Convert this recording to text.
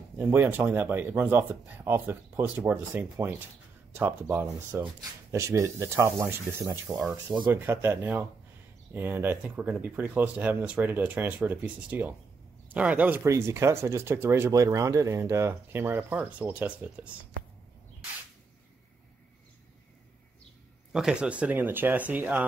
And the way I'm telling that by, it runs off the posterboard at the same point, top to bottom. So that should be, the top line should be a symmetrical arc. So we'll go ahead and cut that now. And I think we're going to be pretty close to having this ready to transfer to a piece of steel. All right, that was a pretty easy cut. So I just took the razor blade around it and came right apart. So we'll test fit this. Okay, so it's sitting in the chassis.